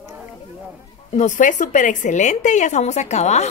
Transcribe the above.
Nos fue súper excelente, ya estamos acá abajo.